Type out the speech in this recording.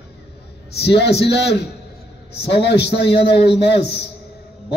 Siyasiler savaştan yana olmaz.